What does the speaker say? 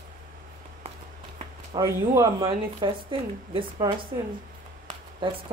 Or you are manifesting this person that's